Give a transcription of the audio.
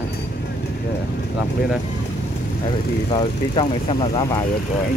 Dọc lên đây. Đấy, vậy thì vào phía trong này xem là giá vải của anh.